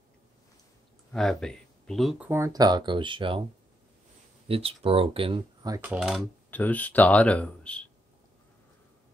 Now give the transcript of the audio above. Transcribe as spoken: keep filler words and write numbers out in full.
I have a blue corn taco shell. It's broken. I call them tostados.